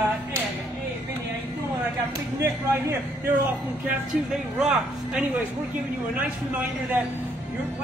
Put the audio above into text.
Hey, Vinny, how you doing? I got Big Nick right here. They're all from Cap 2. They rock. Anyways, we're giving you a nice reminder that you're